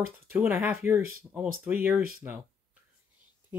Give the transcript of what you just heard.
2.5 years, almost 3 years now.